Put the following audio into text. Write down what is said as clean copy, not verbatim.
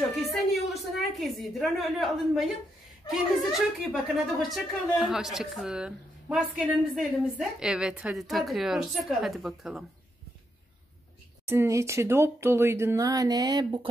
Çok iyi. Sen iyi olursan herkes iyidir. Hani öyle alınmayın. Kendinize çok iyi bakın. Hadi hoşça kalın. Hoşçakalın. Maskelerimiz de elimizde. Evet, hadi takıyoruz. Hoşça kalın. Hadi bakalım. Senin içi dop doluydu nane. Bu.